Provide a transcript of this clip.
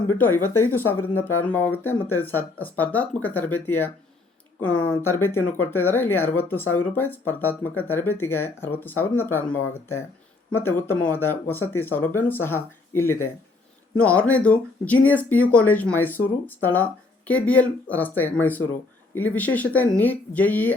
ಬಂದ್ಬಿಟ್ಟು 55,000ದಿಂದ ಪ್ರಾರಂಭವಾಗುತ್ತೆ. ಮತ್ತು ಸ್ಪರ್ಧಾತ್ಮಕ ತರಬೇತಿಯನ್ನು ಕೊಡ್ತಾ ಇದ್ದಾರೆ. ಇಲ್ಲಿ 60,000 ರೂಪಾಯಿ ಸ್ಪರ್ಧಾತ್ಮಕ ತರಬೇತಿಗೆ 60,000ದಿಂದ ಪ್ರಾರಂಭವಾಗುತ್ತೆ. ಮತ್ತು ಉತ್ತಮವಾದ ವಸತಿ ಸೌಲಭ್ಯನೂ ಸಹ ಇಲ್ಲಿದೆ. ಇನ್ನು ಆರನೇದು genius PU college, Mysuru. ಸ್ಥಳ ಕೆಬಿಎಲ್ ರಸ್ತೆ, ಮೈಸೂರು. ಇಲ್ಲಿ ವಿಶೇಷತೆ ನೀಟ್, ಜೆಇಇ.